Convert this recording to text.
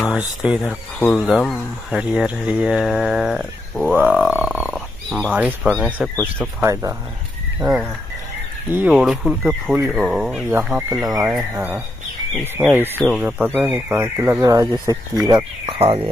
आज तो इधर फूल दम हरियर हरियर, वाह, बारिश पड़ने से कुछ तो फायदा है। हाँ, ये अड़हुल के फूल जो यहाँ पे लगाए हैं, इसमें ऐसे हो गया, पता नहीं कहा कि लग रहा है जैसे कीड़ा खा गया।